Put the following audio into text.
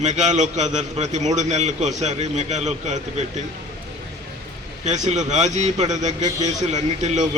Mega Lok Adalat ప్రతి 3 నెలలకు ఒకసారి మెగా లోక్ అదాలత్ పెట్టి కేసులు రాజీ పడదగ్గ కేసులన్నిటిలో.